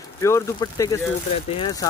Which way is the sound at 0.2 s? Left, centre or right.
Centre.